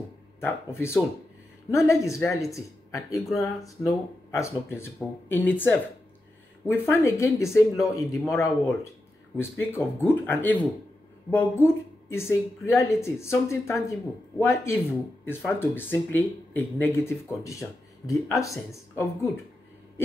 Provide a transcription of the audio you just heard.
Of its own. Knowledge is reality, and ignorance has no principle in itself. We find again the same law in the moral world. We speak of good and evil, but good is a reality, something tangible, while evil is found to be simply a negative condition, the absence of good.